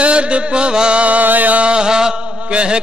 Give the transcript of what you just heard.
پوایا ہا۔ ڪنهن.